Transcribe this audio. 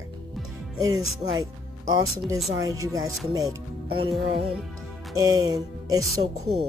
It is like awesome designs you guys can make on your own, and it's so cool.